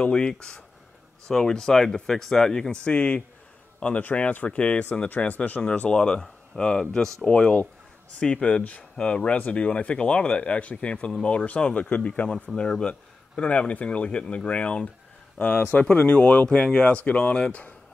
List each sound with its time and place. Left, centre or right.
0.0 s speech: centre
5.8 s speech: centre
7.2 s speech: centre